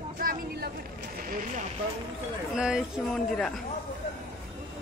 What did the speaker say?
नैखि मन्दिरा।